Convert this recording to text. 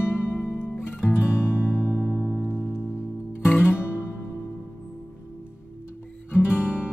(no speech)